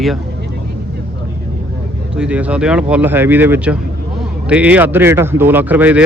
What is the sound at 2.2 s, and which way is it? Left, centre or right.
Speech, centre.